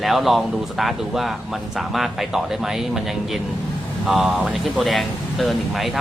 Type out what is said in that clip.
แล้วลองดูสตาร์ทดูว่ามันสามารถไปต่อได้ไหมมันยังเย็น มันยังขึ้นตัวแดงเตือนอีกไหมถ้า